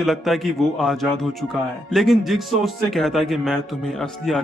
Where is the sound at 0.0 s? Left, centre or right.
Centre.